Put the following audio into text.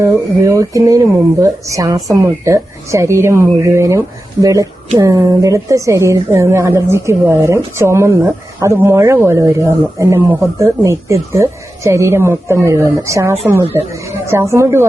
ഉപയോഗിക്കുന്നതിന് മുമ്പ് ശ്വാസം മുട്ട്, ശരീരം മുഴുവനും വെളുത്ത ശരീര അലർജിക്ക് പകരം ചുമന്ന് അത് മുഴ പോലെ വരുമായിരുന്നു. എൻ്റെ മുഖത്ത്, നെറ്റത്ത്, ശരീരം മൊത്തം വരുമായിരുന്നു. ശ്വാസം മുട്ട്.